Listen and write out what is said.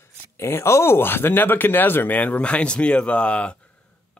And oh, the Nebuchadnezzar, man, reminds me of